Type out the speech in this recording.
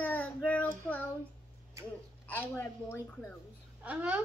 Girl clothes. I wear boy clothes. Uh-huh.